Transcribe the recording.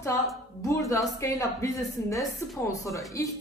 Burada Scale Up vizesinde sponsora ihtiyaç.